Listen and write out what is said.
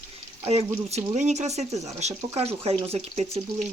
А як буду в цибулині красити, зараз ще покажу, хай воно закипить цибулині.